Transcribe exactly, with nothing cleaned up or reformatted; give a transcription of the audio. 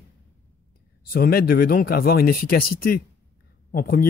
Ce remède devait donc avoir une efficacité. En premier.